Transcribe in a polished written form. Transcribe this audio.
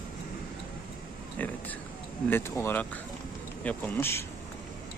Evet, LED olarak yapılmış.